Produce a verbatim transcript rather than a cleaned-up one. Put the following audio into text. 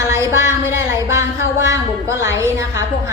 ไลฟ์บ้างไม่ได้ไลฟ์บ้างถ้าว่างบุ๋มก็ไลฟ์นะคะ พวก